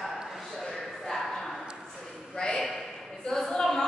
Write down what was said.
And show your exact jump. So you, right? It's those little moments.